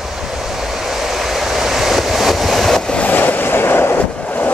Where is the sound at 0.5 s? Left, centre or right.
Centre.